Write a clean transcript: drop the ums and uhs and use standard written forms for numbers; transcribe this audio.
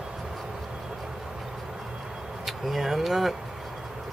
Yeah, I'm not.